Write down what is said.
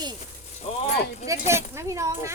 โอ้ เด็กๆนะพี่น้องนะ